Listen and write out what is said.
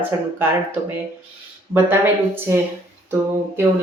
પાછળનું કારણ તો મેં બતાવેલું જ છે. તો કેવું?